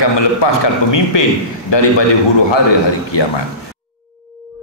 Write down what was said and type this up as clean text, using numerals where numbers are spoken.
Melepaskan pemimpin daripada huru hara hari kiamat.